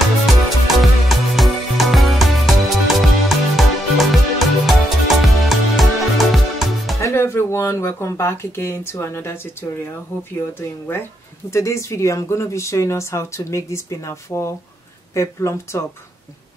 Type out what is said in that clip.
Hello everyone, welcome back again to another tutorial. Hope you're doing well. In today's video, I'm going to be showing us how to make this pinafore peplum top.